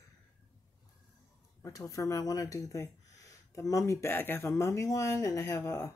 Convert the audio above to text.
I told Firman I want to do the mummy bag. I have a mummy one and I have a